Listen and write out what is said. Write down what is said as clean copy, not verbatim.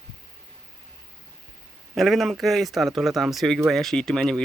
നിലവിൽ നമുക്ക് ഈ സ്ഥലത്തുള്ള താമസയോഗ്യമായ ഷീറ്റ് മേഞ്ഞ.